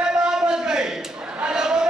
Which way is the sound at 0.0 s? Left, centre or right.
Centre.